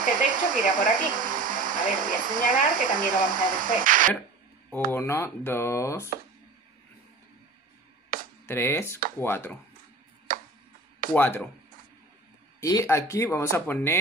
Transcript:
Este techo que irá por aquí. A ver, voy a señalar que también lo vamos a ver después. 1, 2, 3, 4. 4. Y aquí vamos a poner